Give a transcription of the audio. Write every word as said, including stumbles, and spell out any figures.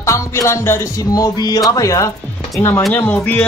Tampilan dari si mobil apa ya? Ini namanya mobil.